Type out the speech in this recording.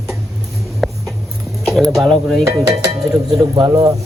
এগুলো ভালো করে ই করো, যেটুক যেটুক ভালো।